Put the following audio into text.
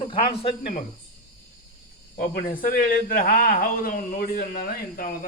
ಕಾಣಿಸ್ತೈತಿ ನಿಮಗೆ. ಒಬ್ಬನ ಹೆಸರು ಹೇಳಿದ್ರೆ, ಹಾಂ ಹೌದು, ಅವ್ನು ನೋಡಿದ ನಾನು ಇಂಥವ.